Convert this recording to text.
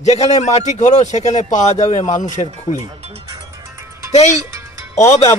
যেখানে মাটি খোঁড়ো সেখানে পাওয়া যাবে মানুষের খুলি। তাই।